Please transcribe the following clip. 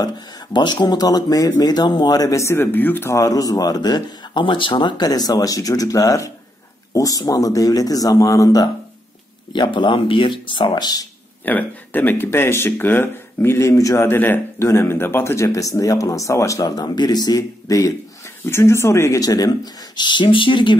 Başkomutanlık Meydan Muharebesi ve Büyük Taarruz vardı. Ama Çanakkale Savaşı çocuklar Osmanlı Devleti zamanında yapılan bir savaş. Evet, demek ki B şıkkı milli mücadele döneminde Batı cephesinde yapılan savaşlardan birisi değil. Üçüncü soruya geçelim. Şimşir gibi